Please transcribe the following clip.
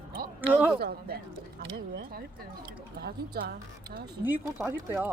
어? 그 사람 어때? 안 해, 왜? 40대는 싫어. 아, 진짜. 니 곧 40대야.